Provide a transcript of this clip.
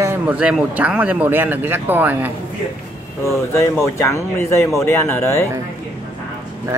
Một dây màu trắng và dây màu đen là cái jack to này này. Ừ, dây màu trắng với dây màu đen ở đấy. Đấy.